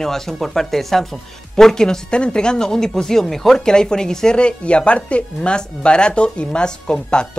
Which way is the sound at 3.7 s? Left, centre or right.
Centre.